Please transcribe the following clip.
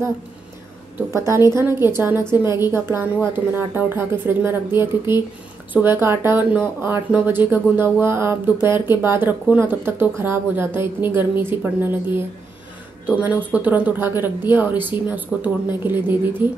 तो पता नहीं था ना कि अचानक से मैगी का प्लान हुआ, तो मैंने आटा उठा के फ्रिज में रख दिया, क्योंकि सुबह का आटा 8-9 बजे का गूंदा हुआ आप दोपहर के बाद रखो ना तब तक तो ख़राब हो जाता है, इतनी गर्मी सी पड़ने लगी है। तो मैंने उसको तुरंत उठा के रख दिया और इसी में उसको तोड़ने के लिए दे दी थी।